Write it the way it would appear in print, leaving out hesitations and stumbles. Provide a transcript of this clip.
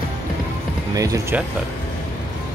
Major jackpot.